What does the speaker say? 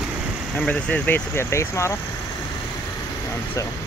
Remember, this is basically a base model. So